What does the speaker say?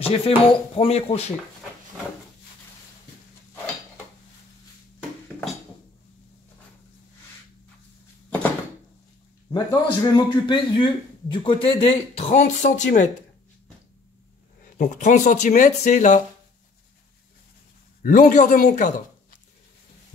J'ai fait mon premier crochet. Maintenant, je vais m'occuper du côté des 30 cm. Donc 30 cm, c'est la longueur de mon cadre.